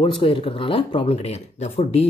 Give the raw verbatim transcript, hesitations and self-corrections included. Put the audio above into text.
Whole square இருக்கிறதுனால problem கிடையாது. Therefore D.